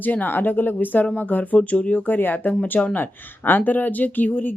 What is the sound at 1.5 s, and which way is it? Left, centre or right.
Speech, left.